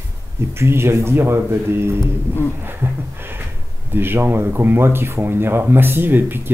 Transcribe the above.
Et puis, j'allais dire, des gens comme moi qui font une erreur massive et puis qui